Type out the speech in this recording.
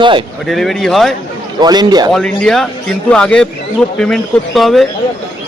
হয়? ডেলিভারি হয়। All India? All India, কিন্তু আগে পুরো পেমেন্ট করতে হবে।